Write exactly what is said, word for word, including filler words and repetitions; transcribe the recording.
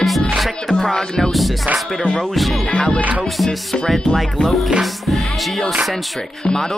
Check the prognosis, I spit erosion, halitosis spread like locusts. Geocentric, model.